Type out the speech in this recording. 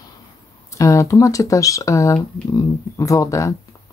Tu macie też wodę.